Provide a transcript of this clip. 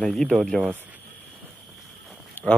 Відео для вас.